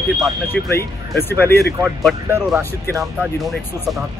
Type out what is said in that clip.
की पार्टनरशिप रही। इससे पहले ये रिकॉर्ड बटलर और राशिद के नाम था, जिन्होंने 177